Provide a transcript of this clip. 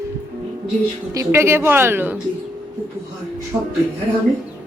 জিনিসপত্র, টিপটা কে পড়ালো? উপহার সব পেলে, আর আমি?